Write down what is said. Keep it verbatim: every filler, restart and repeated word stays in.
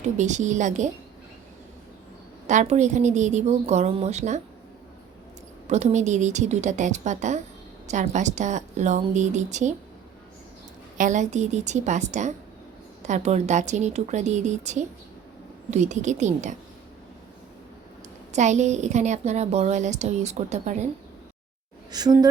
একটু বেশিই লাগে। তারপর এখানে দিয়ে দিব গরম মশলা। প্রথমে দিয়ে দিচ্ছি দুইটা তেজপাতা, চার পাঁচটা লং দিয়ে দিচ্ছি, এলাচ দিয়ে দিচ্ছি পাঁচটা, তারপর দারচিনি টুকরা দিয়ে দিচ্ছি দুই থেকে তিনটা। চাইলে এখানে আপনারা বড় এলাচটাও ইউজ করতে পারেন। সুন্দর।